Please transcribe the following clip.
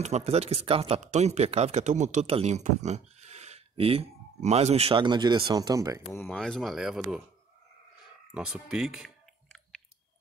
Mas apesar de que esse carro tá tão impecável que até o motor tá limpo, né? E mais um enxágue na direção também. Vamos mais uma leva do nosso Pig.